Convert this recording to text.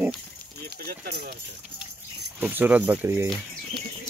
ये 75,000 का। खूबसूरत बकरी है ये।